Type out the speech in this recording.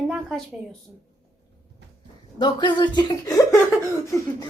Kaç veriyorsun? 9,5.